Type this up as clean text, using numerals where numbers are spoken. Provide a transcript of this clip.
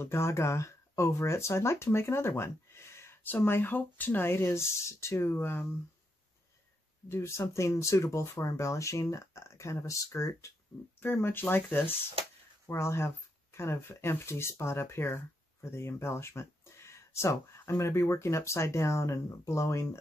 Gaga over it, so I'd like to make another one. So my hope tonight is to do something suitable for embellishing, kind of a skirt, very much like this, where I'll have kind of empty spot up here for the embellishment. So I'm going to be working upside down and blowing.